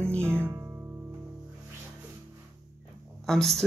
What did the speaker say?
You. I'm still.